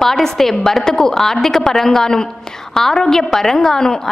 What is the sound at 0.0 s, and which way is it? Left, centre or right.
A woman's voice, centre.